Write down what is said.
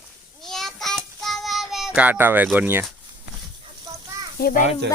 કાટ આવે ગોનિયા. એ.